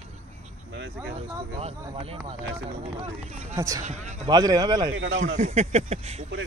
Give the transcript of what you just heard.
मैं वैसे कह रहा हूँ इसको, कह रहा हूँ ऐसे नो बॉल हो जाएगी। अच्छा, बाज रहे हैं ना पहले। खड़ा होना तो ऊपर।